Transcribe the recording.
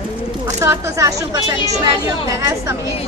A tartozásunkat elismerjük, de ezt, ami itt